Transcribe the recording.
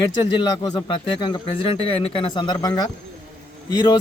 మేడ్చల్ జిల్లా కోసం ప్రత్యేకంగా ప్రెసిడెంట్గా ఎన్నికైన సందర్భంగా ఈరోజు.